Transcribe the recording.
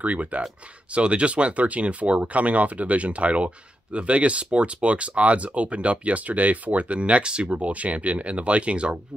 Agree with that. So they just went 13-4. We're coming off a division title. The Vegas sportsbooks odds opened up yesterday for the next Super Bowl champion, and the Vikings are